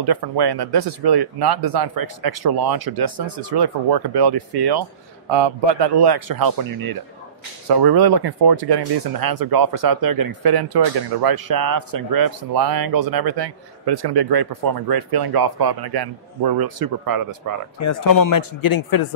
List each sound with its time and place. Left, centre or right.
0.0 s speech: right
17.7 s speech: left